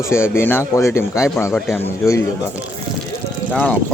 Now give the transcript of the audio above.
Soybean આ ક્વોલિટીમાં કાંઈ પણ ઘટે એમ નહીં, જોઈ લો. બાકી દાણો.